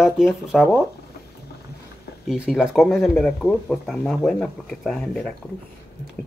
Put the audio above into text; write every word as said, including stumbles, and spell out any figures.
Tiene su sabor. Y si las comes en Veracruz, pues están más buenas porque estás en Veracruz.